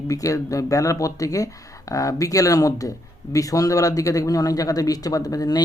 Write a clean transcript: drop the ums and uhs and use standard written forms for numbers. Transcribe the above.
বিকেল বেলার পর থেকে বিকেলের মধ্যে সন্ধ্যেবেলার দিকে দেখবেন অনেক জায়গাতে বৃষ্টিপাত নেই।